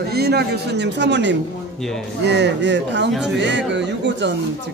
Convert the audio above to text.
이인화 교수님 사모님. 예. 예, 다음 주에 그 유고전.